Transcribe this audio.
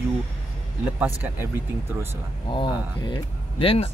You lepaskan everything terus lah. Oh, okay. Then.